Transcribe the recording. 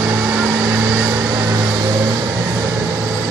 (no speech)